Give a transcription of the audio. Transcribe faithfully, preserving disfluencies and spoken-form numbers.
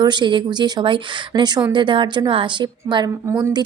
সেজে গুজে সবাই মানে সন্ধে দেওয়ার জন্য আসে। আর মন্দির।